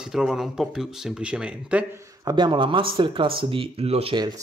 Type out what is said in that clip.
Si trovano un po' più semplicemente. Abbiamo la masterclass di Lo Celso.